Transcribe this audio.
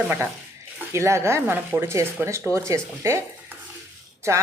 అనమాట. ఇలాగా మనం పొడి చేసుకొని స్టోర్ చేసుకుంటే.